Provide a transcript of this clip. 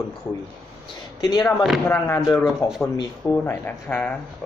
คนคุย ทีนี้เรามาดูพลังงานโดยรวมของคนมีคู่หน่อยนะคะ